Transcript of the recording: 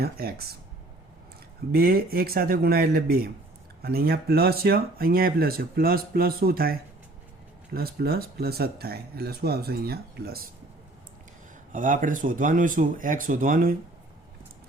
X. બે એક સાથે ગુણાય એટલે બે, અને અહીંયા પ્લસ છે, અહીંયા પ્લસ છે. પ્લસ પ્લસ શું થાય? Plus plus plus જ થાય. એટલે શું આવશે અહીંયા? પ્લસ. હવે આપણે શોધવાનું શું? એક્સ શોધવાનું.